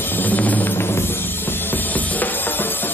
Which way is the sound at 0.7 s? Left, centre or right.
Left.